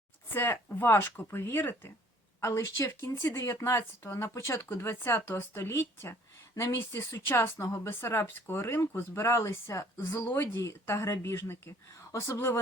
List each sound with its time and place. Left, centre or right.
0.3 s speech: left
2.4 s speech: left